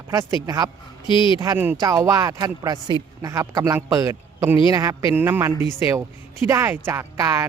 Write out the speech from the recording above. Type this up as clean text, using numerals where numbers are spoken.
พลาสติกนะครับ ที่ท่านเจ้าอาวาสท่านประสิทธิ์นะครับกำลังเปิดตรงนี้นะครับเป็นน้ำมันดีเซลที่ได้จากการ